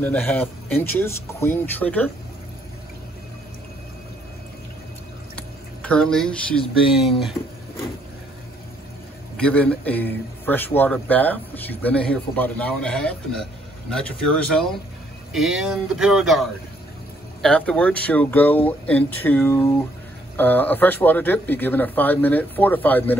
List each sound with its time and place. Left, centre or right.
0.0 s a man's voice: centre
5.3 s a sound: centre
7.0 s a man's voice: centre
9.4 s a man's voice: centre